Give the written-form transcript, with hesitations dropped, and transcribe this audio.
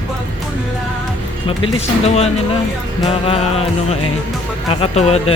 Mabilis ang gawa nila. Nakaka ano nga eh. Nakakatuwa.